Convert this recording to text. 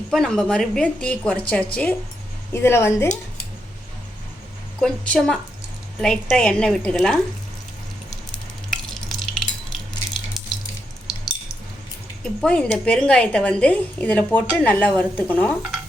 இப்போ நம்ம மறுபடியும் தீ குறைச்சாச்சு. இதில் வந்து கொஞ்சமாக லைட்டாக எண்ணெய் விட்டுக்கலாம். இப்போ இந்த பெருங்காயத்தை வந்து இதில் போட்டு நல்லா வறுத்துக்கணும்.